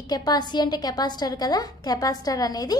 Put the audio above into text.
C అంటే capacitor కదా, capacitor అనేది.